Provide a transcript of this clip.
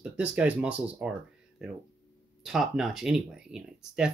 But this guy's muscles are, top notch anyway. You know, it's